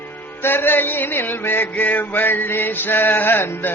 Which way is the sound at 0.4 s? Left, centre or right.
Left.